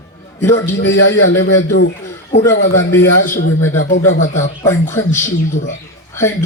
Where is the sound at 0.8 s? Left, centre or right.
Left.